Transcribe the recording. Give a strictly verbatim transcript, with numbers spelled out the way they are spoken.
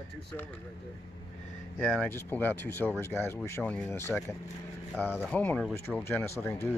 Two silvers right there. Yeah, and I just pulled out two silvers, guys. We'll be showing you in a second. Uh, the homeowner was real generous letting do